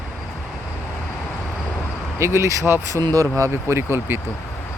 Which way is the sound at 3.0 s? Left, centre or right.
Right.